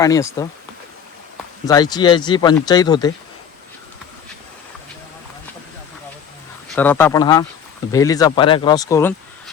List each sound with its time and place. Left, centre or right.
0.0 s speech: centre
1.6 s speech: centre
6.7 s speech: centre